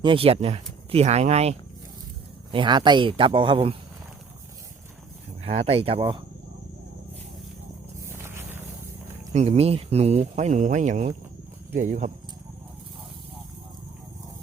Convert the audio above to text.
เนี่ยเขียดเนี่ยที่หายง่าย ให้หาไตจับเอาครับผม หาไตจับเอา นี่ก็มีหนูห้อยหนูห้อยหยัง เรื่อยอยู่ครับ